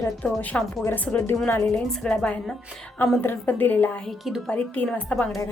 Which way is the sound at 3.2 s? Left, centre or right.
Left.